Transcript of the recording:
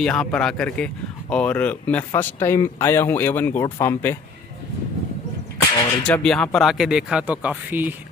यहाँ पर आकर के, और मैं फ़र्स्ट टाइम आया हूँ A1 goat farm पे, और जब यहाँ पर आके देखा तो काफ़ी।